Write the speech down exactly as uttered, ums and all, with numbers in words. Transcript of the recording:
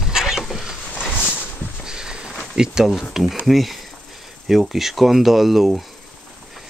Itt aludtunk mi, jó kis kandalló.